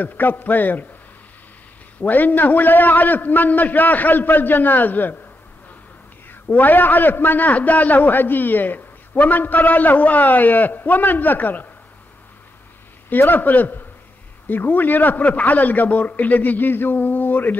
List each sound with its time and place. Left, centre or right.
0.0 s a man's voice: left
2.0 s a man's voice: left
6.4 s a man's voice: left
13.1 s a man's voice: left